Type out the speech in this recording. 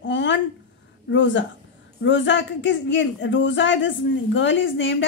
On Rosa. Rosa, ये Rosa, this girl is named.